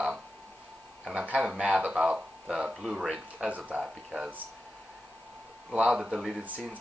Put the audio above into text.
And I'm kind of mad about the Blu-ray because of that, because a lot of the deleted scenes.